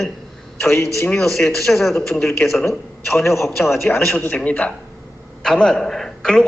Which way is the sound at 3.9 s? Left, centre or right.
Left.